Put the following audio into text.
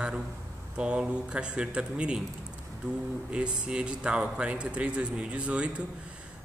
O Polo Cachoeiro Itapemirim. Esse edital é 43/2018.